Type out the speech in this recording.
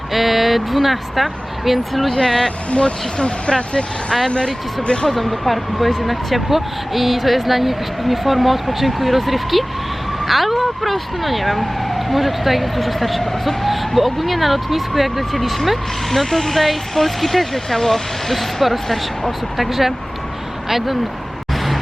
12, więc ludzie młodsi są w pracy, a emeryci sobie chodzą do parku, bo jest jednak ciepło i to jest dla nich jakaś pewnie forma odpoczynku i rozrywki. Albo po prostu, no nie wiem, może tutaj jest dużo starszych osób, bo ogólnie na lotnisku, jak lecieliśmy, no to tutaj z Polski też leciało dosyć sporo starszych osób, także I don't know.